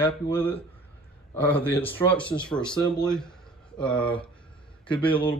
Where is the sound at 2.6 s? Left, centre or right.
Centre.